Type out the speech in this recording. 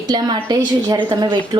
એટલા માટે જ જ્યારે તમે વેટ